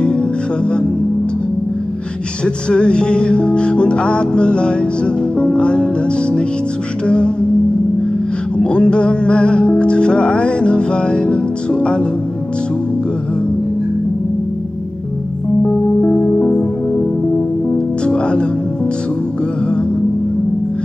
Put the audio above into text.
Verwandt. Ich sitze hier und atme leise, um all das nicht zu stören, um unbemerkt für eine Weile zu allem zu gehören. Zu allem zu gehören.